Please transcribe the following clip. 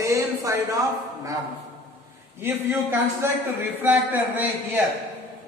Same side of normal. If you construct refracted ray here,